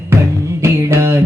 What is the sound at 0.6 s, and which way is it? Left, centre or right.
Music, right.